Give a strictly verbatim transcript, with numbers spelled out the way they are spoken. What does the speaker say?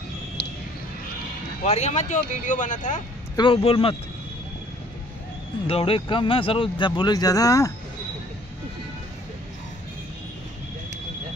वारिया मत जो वीडियो बना था। ए बाबू बोल मत, दौड़े कम है सर, जब बोले ज्यादा है।